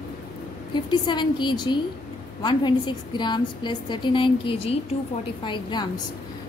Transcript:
57 kg 126 grams plus 39 kg 245 grams.